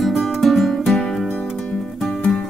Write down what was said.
(no speech)